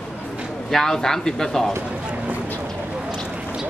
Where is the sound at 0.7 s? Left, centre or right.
Centre.